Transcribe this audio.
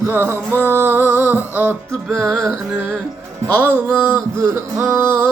Gama attı beni, ağladı.